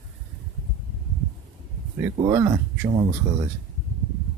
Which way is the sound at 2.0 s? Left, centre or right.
Centre.